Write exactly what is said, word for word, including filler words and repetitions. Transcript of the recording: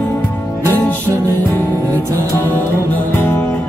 נשנה את העולם.